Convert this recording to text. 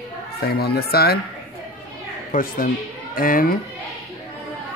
Same on this side. Push them in.